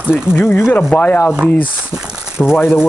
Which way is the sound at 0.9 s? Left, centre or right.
Left.